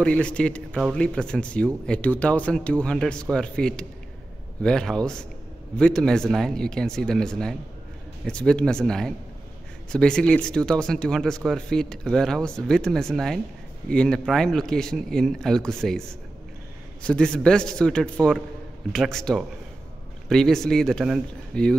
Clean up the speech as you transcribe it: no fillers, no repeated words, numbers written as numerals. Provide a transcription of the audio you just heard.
Real Estate proudly presents you a 2,200 square feet warehouse with mezzanine. You can see the mezzanine. It's with mezzanine. So basically it's 2,200 square feet warehouse with mezzanine in a prime location in Al Qusais. So this is best suited for drugstore. Previously the tenant